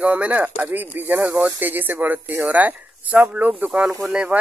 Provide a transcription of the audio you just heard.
गांव में ना अभी बिजनेस बहुत तेजी से बढ़ती हो रहा है, सब लोग दुकान खोलने।